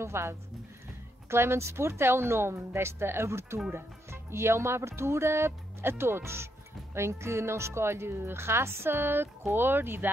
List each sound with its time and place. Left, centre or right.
0.0 s speech: right